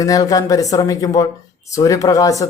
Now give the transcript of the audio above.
എഴുന്നേൽക്കാൻ പരിശ്രമിക്കുമ്പോൾ സൂര്യപ്രകാശ.